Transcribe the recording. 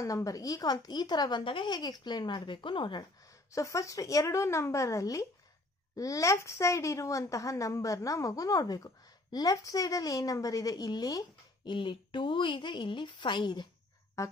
Number ಈ ಥರ ಬಂದಾಗ ಹೇಗೆ ಎಕ್ಸ್ಪ್ಲೇನ್ ಮಾಡಬೇಕು ನೋಡೋಣ. ಸೊ ಫಸ್ಟ್ ಎರಡು ನಂಬರಲ್ಲಿ ಲೆಫ್ಟ್ ಸೈಡ್ ಇರುವಂತಹ ನಂಬರ್ನ ಮಗು ನೋಡಬೇಕು. ಲೆಫ್ಟ್ ಸೈಡಲ್ಲಿ ಏನು ನಂಬರ್ ಇದೆ? ಇಲ್ಲಿ 2 ಇದೆ, ಇಲ್ಲಿ 5 ಇದೆ.